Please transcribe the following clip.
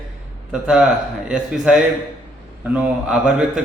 તથા એસપી સાહેબનો આભાર વ્યક્ત.